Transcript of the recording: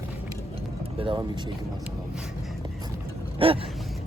Bedava milkshake'im var sana.